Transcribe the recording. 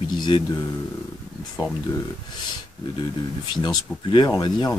Utilisé une forme de finance populaire, on va dire.